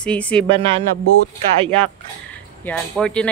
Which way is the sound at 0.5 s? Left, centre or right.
Centre.